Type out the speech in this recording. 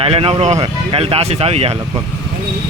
કાલે નવરો હે, કાલે તો આશીષ આવી જાય લગભગ.